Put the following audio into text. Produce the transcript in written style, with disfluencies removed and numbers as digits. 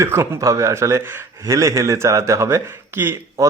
এরকমভাবে আসলে হেলে হেলে চালাতে হবে। কি।